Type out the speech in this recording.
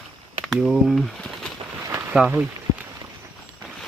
Yung kahoy.